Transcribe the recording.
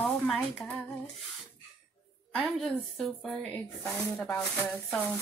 Oh my gosh. I'm just super excited about this. So